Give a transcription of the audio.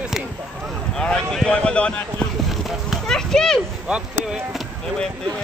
All right, keep going, well done. Matthew! Up, play away, play away, play away.